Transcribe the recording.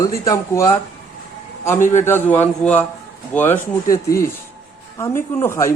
দিতাম কুয়াত। আমি বেটা জোয়ান ফুয়া, বয়স মুটে 30, আমি কোনো খাই।